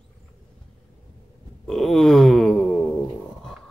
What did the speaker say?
Ooh.